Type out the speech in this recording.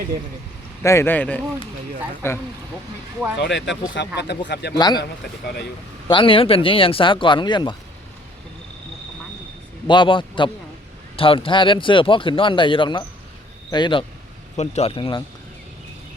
ได้ สายไฟมัน6 เมตรกว่า เขาได้แต่ผู้ขับแต่ผู้ขับจะ หลัง มันก็จะเขาได้อยู่ หลังนี้มันเป็นอย่างสหกรณ์โรงเรียนบ่ ประมาณนี้ บ่ถ้าแดนเซอร์พอขึ้นนอนได้อยู่ดอกเนาะได้อยู่ดอกคนจอดข้างหลัง